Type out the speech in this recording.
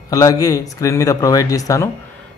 అలాగే స్క్రీన్ మీద ప్రొవైడ్ చేస్తాను.